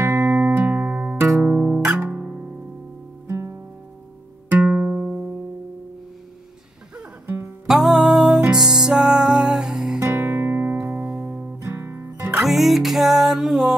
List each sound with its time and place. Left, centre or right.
0.0 s music: right
0.7 s music: right
1.4 s music: right
2.3 s music: centre
3.3 s music: right
4.5 s music: right
7.6 s music: centre
9.9 s music: right
12.4 s music: centre